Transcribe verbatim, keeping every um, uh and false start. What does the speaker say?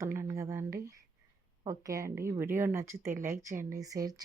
కదా అండి. ఓకే అండి, వీడియో నచ్చితే లైక్ చేయండి, షేర్.